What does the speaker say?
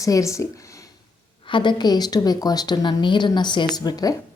ಸೇರಿಸಿ ಅದಕ್ಕೆ ಎಷ್ಟು ಬೇಕೋ ಅಷ್ಟನ್ನು ನೀರನ್ನು ಸೇರಿಸ್ಬಿಟ್ರೆ.